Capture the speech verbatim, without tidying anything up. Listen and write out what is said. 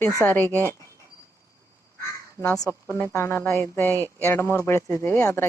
ಉಪ್ಪಿನ ಸಾರಿಗೆ ನಾವು ಸೊಪ್ಪನ್ನೇ ತಾಣಲ್ಲ ಇದೆ ಎರಡು ಮೂರು ಬೆಳೆಸಿದ್ದೀವಿ. ಅದ್ರಾಗ.